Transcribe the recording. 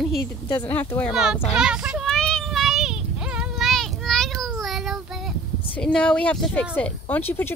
He doesn't have to wear them all the time. I'm like a little bit. No, we have to fix it. Why don't you put your